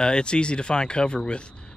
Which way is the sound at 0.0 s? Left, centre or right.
Left.